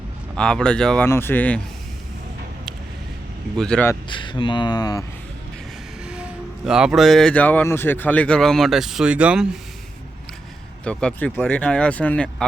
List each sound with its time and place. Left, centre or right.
0.3 s speech: centre
3.6 s speech: centre
4.1 s speech: centre
6.1 s speech: centre
10.8 s speech: centre